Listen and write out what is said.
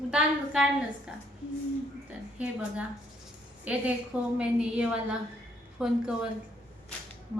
काढलंच का? तर हे बघा, ये देखो, मैंने ये वाला फोन कवर.